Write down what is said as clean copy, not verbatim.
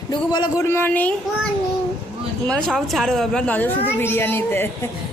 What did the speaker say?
ডুকু বলো good morning. মানে সব ছাড়ো, আমার নজর শুধু বিরিয়ানিতে।